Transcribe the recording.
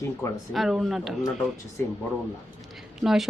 করা সেম। আর ওড়নাটা? ওড়নাটা হচ্ছে সেম বড় ওড়না। 900।